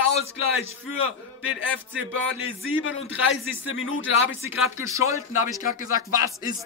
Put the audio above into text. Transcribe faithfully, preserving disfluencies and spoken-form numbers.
Ausgleich für den F C Burnley, siebenunddreißigste Minute, da habe ich sie gerade gescholten, da habe ich gerade gesagt, was ist